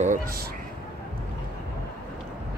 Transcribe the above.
Thoughts.